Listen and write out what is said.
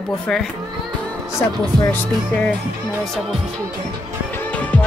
Subwoofer, subwoofer, speaker, another subwoofer, speaker.